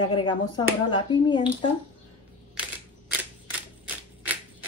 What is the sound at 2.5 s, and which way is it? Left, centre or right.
Camera, centre.